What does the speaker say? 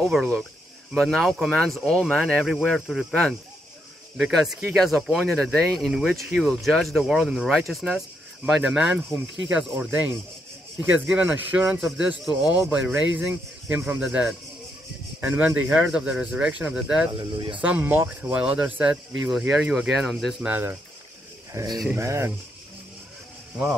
Overlooked, but now commands all men everywhere to repent, because he has appointed a day in which he will judge the world in righteousness by the man whom he has ordained. He has given assurance of this to all by raising him from the dead. And when they heard of the resurrection of the dead, Hallelujah. Some mocked, while others said, "We will hear you again on this matter." Amen. Wow.